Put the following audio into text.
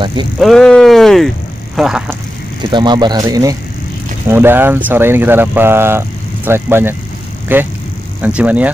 Lagi. Oi. Kita mabar hari ini. Mudah-mudahan sore ini kita dapat strike banyak. Oke, Mancing Mania.